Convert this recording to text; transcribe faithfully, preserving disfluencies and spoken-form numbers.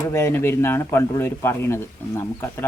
വേദന വരുന്നതാണ് പണ്ടുള്ളവർ പറയുന്നത്. നമുക്കത്ര.